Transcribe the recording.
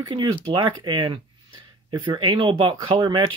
You can use black, and if you're anal about color matching,